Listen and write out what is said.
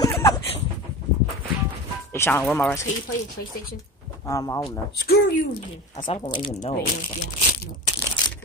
Hey, Sean, where my rice? Can you play PlayStation? I don't know. Screw you. I thought I don't even know. Wait, no, yeah, no.